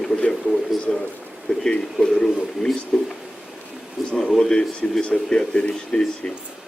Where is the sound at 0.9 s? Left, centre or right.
Centre.